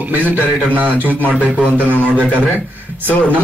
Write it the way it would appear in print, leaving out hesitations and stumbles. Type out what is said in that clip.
Music director ನ choose ಮಾಡಬೇಕು ಅಂತ ನಾವು ನೋಡ್ಬೇಕಾದ್ರೆ, ಸೊ.